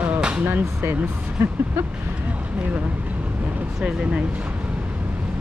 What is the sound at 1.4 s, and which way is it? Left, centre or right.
Speech, right.